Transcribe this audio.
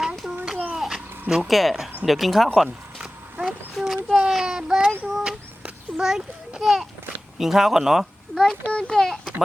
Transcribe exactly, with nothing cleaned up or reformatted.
ดูแกะ เดี๋ยวกินข้าวก่อน กินข้าวก่อนเนาะ